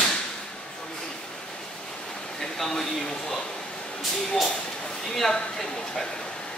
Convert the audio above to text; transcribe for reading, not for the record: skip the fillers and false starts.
そういうふうに転換も入り身もそうだと思う。入り身は手持ち替えてる。